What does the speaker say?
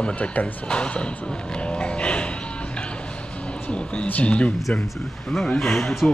们在干什么这样子。坐飞机记录这样子。那你怎么不坐？